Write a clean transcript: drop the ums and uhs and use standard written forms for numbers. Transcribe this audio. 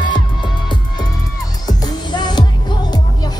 Let go of your